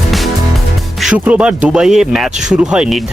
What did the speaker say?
শুক্রবার দুবাইয়ে ম্যাচ শুরু হয়।